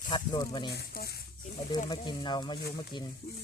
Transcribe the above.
ชัดโลดมานี่ มาดื่มมากินเอามาอยู่มากิน